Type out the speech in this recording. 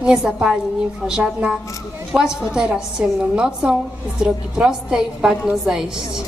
Nie zapali nimfa żadna, łatwo teraz ciemną nocą z drogi prostej w bagno zejść.